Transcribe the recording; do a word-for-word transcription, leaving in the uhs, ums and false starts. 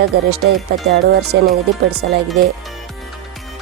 ಗರಿಷ್ಠ ಇಪ್ಪತ್ತೆರಡು ವರ್ಷ ನಿಗದಿಪಡಿಸಲಾಗಿದೆ.